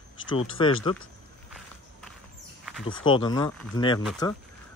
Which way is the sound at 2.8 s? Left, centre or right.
Centre.